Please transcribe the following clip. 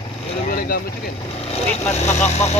Wala gamit yun. Wait, mas.